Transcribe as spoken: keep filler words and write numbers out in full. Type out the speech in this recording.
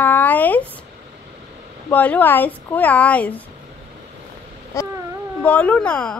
আইস বলো, আইস কই? আইস বলো না।